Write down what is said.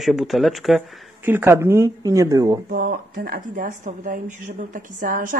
Się buteleczkę, kilka dni i nie było. Bo ten Adidas to wydaje mi się, że był taki za